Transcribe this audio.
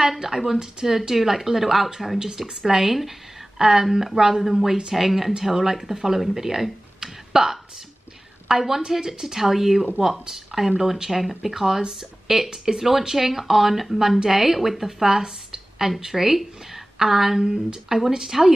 And I wanted to do like a little outro and just explain rather than waiting until like the following video. But I wanted to tell you what I am launching because it is launching on Monday with the first entry, and I wanted to tell you.